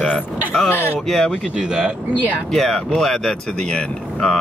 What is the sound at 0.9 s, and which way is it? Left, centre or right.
Speech, centre.